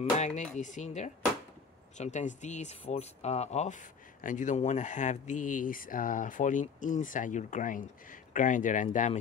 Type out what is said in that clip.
Magnet is in there. Sometimes this falls off, and you don't want to have this falling inside your grinder and damage.